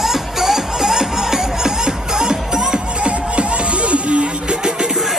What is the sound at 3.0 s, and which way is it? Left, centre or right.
Music, right.